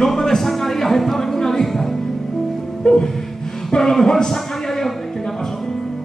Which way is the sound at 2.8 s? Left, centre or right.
Centre.